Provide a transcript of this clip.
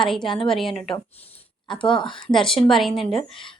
അറിയില്ല എന്ന് പറയാണ് കേട്ടോ. അപ്പോൾ ദർശൻ പറയുന്നുണ്ട്.